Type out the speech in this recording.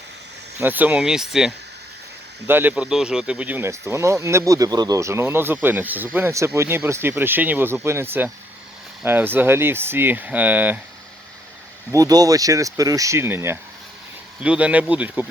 На цьому місці далі продовжувати будівництво. Воно не буде продовжено, воно зупиниться. Зупиниться по одній простій причині, бо зупиниться взагалі всі будови через переущільнення. Люди не будуть купляти.